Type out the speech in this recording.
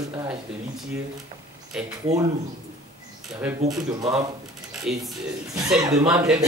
De l'ITIE est trop lourd. Il y avait beaucoup de membres et cette demande est